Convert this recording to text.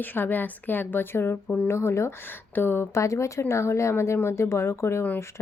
সবে আজকে 1 বছর ওর পূর্ণ হলো। তো 5 বছর না হলে আমাদের মধ্যে বড় করে অনুষ্ঠান।